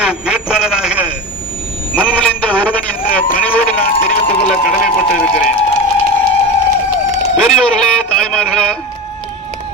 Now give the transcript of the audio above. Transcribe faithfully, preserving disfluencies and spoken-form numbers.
வேட்பாளராக முன்மொழிந்த ஒருவன் என்ற பணிவோடு நான் தெரிவித்துக் கொள்ள கடமைப்பட்டிருக்கிறேன். பெரியோர்களே, தாய்மார்களே.